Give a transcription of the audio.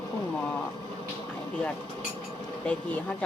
ปรุงหม้อให้เดือดได้ที่เฮาจะ